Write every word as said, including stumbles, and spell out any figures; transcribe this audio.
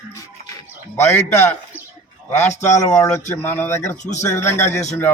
బయట రాష్ట్రాల వాళ్ళు వచ్చి మన దగ్గర చూసే విధంగా చేసి.